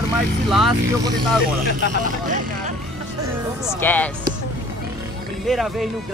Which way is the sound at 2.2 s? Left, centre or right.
Right.